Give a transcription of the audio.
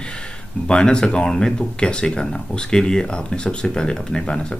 Binance account में, तो कैसे करना। उसके लिए आपने सबसे पहले अपने बाइनेंस।